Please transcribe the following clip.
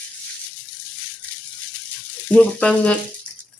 Yung pangit.